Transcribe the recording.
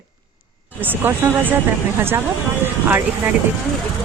কসবা বাজার, তো এখন এখানে যাবো। আর এখানে আগে দেখি।